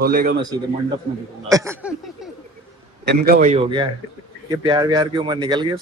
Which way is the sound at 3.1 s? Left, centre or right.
Right.